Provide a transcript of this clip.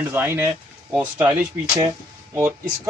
Design है और stylish piece है। और इसका।